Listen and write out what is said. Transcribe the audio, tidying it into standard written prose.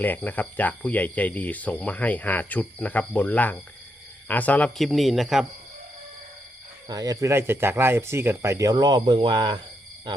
แรกนะครับ จากผู้ใหญ่ใจดีส่งมาให้5ชุดนะครับ บนล่าง สำหรับคลิปนี้นะครับ แอดวิไลจะจากล่า FC กันไปเดี๋ยวล่อเบิงว่า